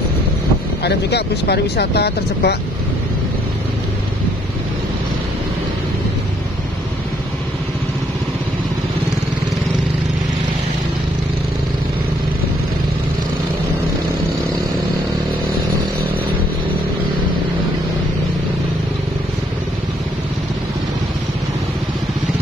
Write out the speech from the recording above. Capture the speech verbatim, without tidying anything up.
Ada juga bus pariwisata terjebak.